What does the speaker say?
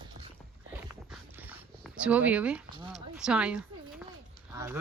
જોવી હવે. જો અહીંયા.